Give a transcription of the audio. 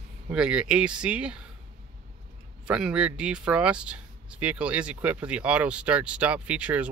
We got your AC, front and rear defrost. This vehicle is equipped with the auto start stop feature as